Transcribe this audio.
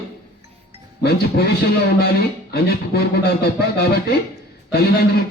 మంచి పొజిషన్ లో ఉండాలి అని చెప్పి కోరుకుంటారు తప్ప. కాబట్టి తల్లిదండ్రులు.